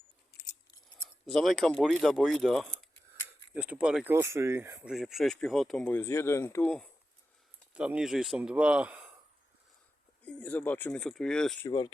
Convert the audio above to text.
Zamykam bolida, boida. Jest tu parę koszy i muszę się przejść piechotą, bo jest jeden tu, tam niżej są dwa. I zobaczymy, co tu jest, czy warto.